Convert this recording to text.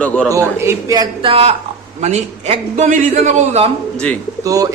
তো এই পেয়ারটা মানে একদমই রিজনেবল দাম। জি। তো।